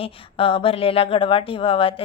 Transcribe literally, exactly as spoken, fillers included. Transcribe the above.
भरलेला गडवा ठेवावा.